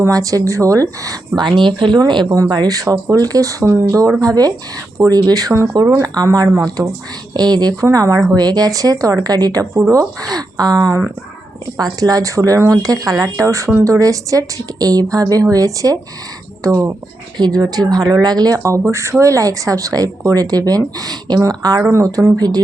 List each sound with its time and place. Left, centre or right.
0.1 s speech: right
1.4 s speech: right
2.0 s speech: right
2.5 s speech: right
7.8 s speech: right
17.3 s speech: right
18.9 s speech: right
21.9 s speech: right